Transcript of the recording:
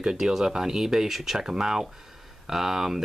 Good deals up on eBay. You should check them out.